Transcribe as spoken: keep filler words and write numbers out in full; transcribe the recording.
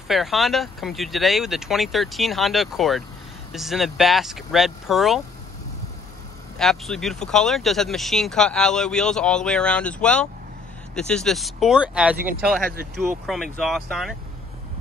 Fair Honda, coming to you today with the twenty thirteen Honda Accord. This is in the Basque Red Pearl. Absolutely beautiful color. Does have the machine cut alloy wheels all the way around as well. This is the Sport. As you can tell, it has the dual chrome exhaust on it.